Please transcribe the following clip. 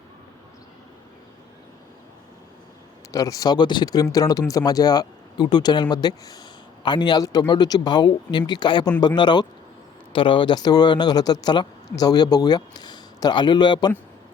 तर स्वागत आहे शेतकरी मित्रांनो तुमचं माझ्या यूट्यूब चॅनलमध्ये. आणि आज टोमॅटोचे भाव नेमकी काय आपण बघणार आहोत. तर जास्त वेळ न घालवता चला जाऊया, बघूया. तर आलेलो आहे आपण.